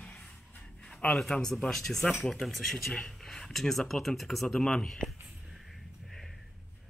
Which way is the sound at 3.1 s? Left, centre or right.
Centre.